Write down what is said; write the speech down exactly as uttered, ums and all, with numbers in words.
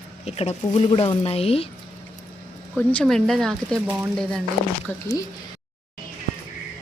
ఇక్కడ పువ్వులు కూడా ఉన్నాయి. కొంచెం ఎండ తాకితే బాగుండేదండి మొక్కకి.